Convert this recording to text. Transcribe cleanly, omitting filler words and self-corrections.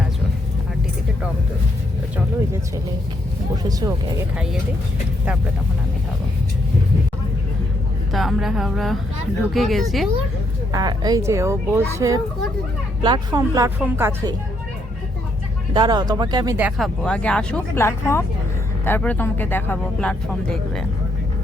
গাজর আর এদিকে টক দই। তো চলো, এই যে ছেলে বসেছে, ওকে আগে খাইয়ে দিই, তারপরে তখন আমি খাবো। তো আমরা হাওড়া ঢুকে গেছি, আর এই যে ও বলছে প্ল্যাটফর্ম, প্ল্যাটফর্ম কাছেই। দাঁড়াও, তোমাকে আমি দেখাবো, আগে আসুক প্ল্যাটফর্ম, তারপরে তোমাকে দেখাবো, প্ল্যাটফর্ম দেখবে।